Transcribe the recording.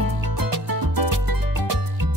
(no speech)